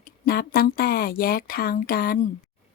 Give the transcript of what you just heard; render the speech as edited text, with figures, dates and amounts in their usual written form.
นับตั้งแต่แยกทางกัน